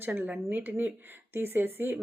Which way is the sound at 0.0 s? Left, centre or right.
Right.